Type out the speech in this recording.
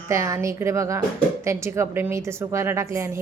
आणि इकडे बघा, त्यांचे कपडे मी इथे सुकायला टाकले आणि.